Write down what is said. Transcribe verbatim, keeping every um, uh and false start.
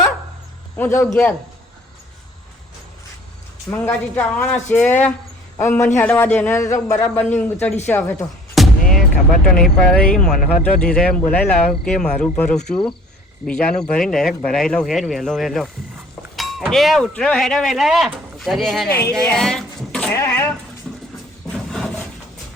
હું જાઉં ઘેર. મંગાજી તો આવવાના છે. હવે મને હેડવા દે ને તો બરાબરની ઊંઘ ચડી છે હવે તો. ને ખબર તો નહીં પડે, મન તો ધીરે એમ બોલાવી લાવ કે મારું ભરું છું, બીજાનું ભરીને ડાયરેક્ટ ભરાઈ લઉં. હેડ વહેલો વહેલો. અરે ઉતરો, હેડો વહેલા. ઉતરીએ હે ને. હેડો હેડો.